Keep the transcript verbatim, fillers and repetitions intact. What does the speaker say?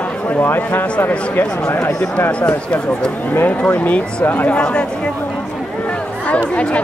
Well, I passed out a schedule. I, I did pass out a schedule. The mandatory meets. Uh, I, Do you have that schedule? I